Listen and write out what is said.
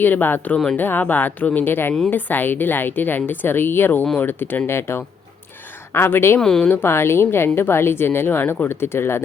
ഈ ഒരു ബാത്റൂമുണ്ട്. ആ ബാത്റൂമിന്റെ രണ്ട് സൈഡിലായിട്ട് രണ്ട് ചെറിയ റൂം കൊടുത്തിട്ടുണ്ട് കേട്ടോ. അവിടെ 3 പാളിയും 2 പാളി ജനലുമാണ് കൊടുത്തിട്ടുള്ളത്.